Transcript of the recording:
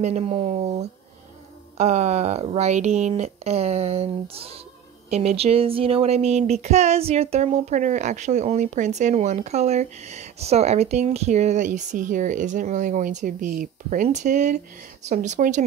Minimal writing and images, you know what I mean? Because your thermal printer actually only prints in one color. So everything here that you see here isn't really going to be printed. So I'm just going to